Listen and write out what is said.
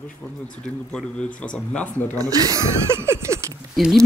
Worden sind zu dem Gebäude willst, was am nahesten da dran ist. Ihr Lieben.